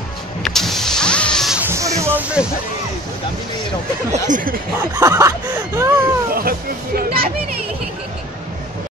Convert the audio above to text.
अरे बाप रे, अरे दम ही नहीं है रॉकेट में यार। फूटा भी नहीं।